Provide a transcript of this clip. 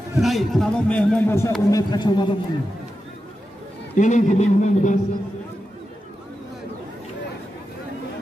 Хай, калом меҳмон боша, умед қача омада монем. Элин ки меҳмон будааст.